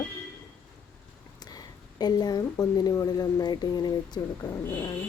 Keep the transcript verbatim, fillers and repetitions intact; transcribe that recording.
എല്ലാം ഒന്നിനു മുകളിൽ ഒന്നായിട്ട് ഇങ്ങനെ വെച്ച് കൊടുക്കാവുന്നതാണ്.